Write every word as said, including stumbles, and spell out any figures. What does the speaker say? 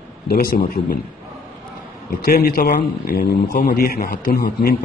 ده بس المطلوب منك. القيم دي طبعا يعني المقاومة دي إحنا حاطينها اتنين.